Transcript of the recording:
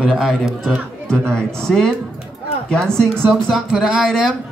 For the item tonight. Sing? Can sing some song for the item?